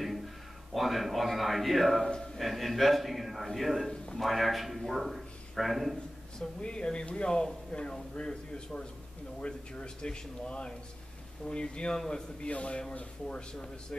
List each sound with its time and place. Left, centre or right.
0.7 s a man's voice: centre
3.9 s a sound: centre
4.2 s a man's voice: centre
6.6 s speech: left